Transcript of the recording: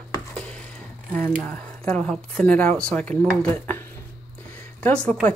And that'll help thin it out so I can mold it. It does look like